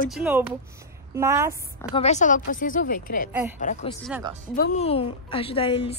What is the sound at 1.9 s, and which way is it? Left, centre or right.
Speech, centre.